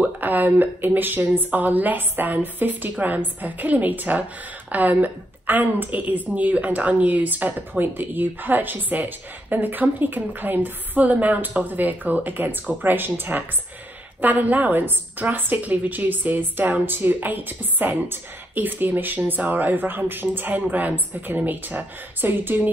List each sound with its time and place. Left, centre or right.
0.0 s a woman's voice: right